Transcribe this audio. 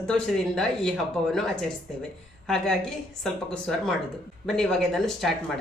ಸಂತೋಷದಿಂದ ಈ ಹಬ್ಬವನ್ನು ಆಚರಿಸ್ತೇವೆ. ಹಾಗಾಗಿ ಸ್ವಲ್ಪ ಕುಸ್ವಾರು ಮಾಡೋದು. ಬನ್ನಿ, ಇವಾಗ ಇದನ್ನು ಸ್ಟಾರ್ಟ್ ಮಾಡೋಣ.